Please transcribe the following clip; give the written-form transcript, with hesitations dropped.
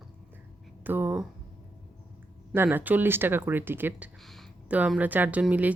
তো না না 40 টাকা করে টিকিট। তো আমরা চারজন মিলেই।